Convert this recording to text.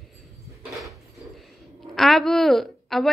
अब।